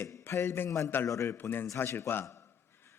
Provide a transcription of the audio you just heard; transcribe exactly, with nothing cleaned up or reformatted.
팔백만 달러를 보낸 사실과